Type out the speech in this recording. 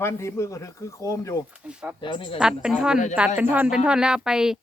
พันธุ์ทีมอึกก็คือโคมอยู่ แถวนี้ก็ ตัดเป็นท่อน ตัดเป็นท่อนเป็นท่อนแล้วเอาไป